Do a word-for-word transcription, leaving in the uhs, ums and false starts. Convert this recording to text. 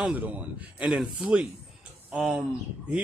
On and then flee. Um, he.